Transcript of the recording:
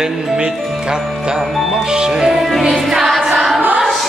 Mit Katermosche. Mit Katermosche.